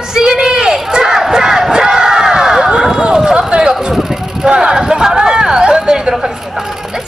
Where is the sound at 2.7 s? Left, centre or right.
Centre.